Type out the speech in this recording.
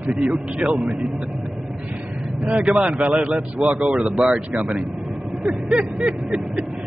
You kill me. Come on, fellas. Let's walk over to the barge company.